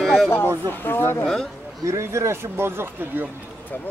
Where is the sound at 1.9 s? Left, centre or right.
Right.